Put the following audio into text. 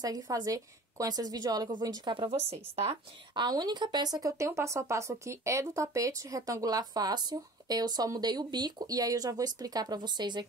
Consegue fazer com essas videoaulas que eu vou indicar pra vocês, tá? A única peça que eu tenho passo a passo aqui é do tapete retangular fácil. Eu só mudei o bico e aí eu já vou explicar pra vocês aqui.